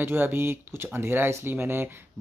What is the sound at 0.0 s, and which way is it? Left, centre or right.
Speech, right.